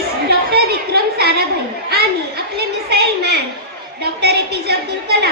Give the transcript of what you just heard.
Doctor Vikram Sarabhai आणि आपले missile man doctor APJ Abdul Kalam.